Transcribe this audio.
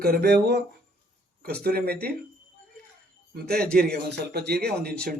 ಕರಿಬೇವು, ಕಸ್ತೂರಿ ಮೇಥಿ ಮತ್ತು ಜೀರಿಗೆ, ಒಂದು ಸ್ವಲ್ಪ ಜೀರಿಗೆ, ಒಂದು ಇಂಚು.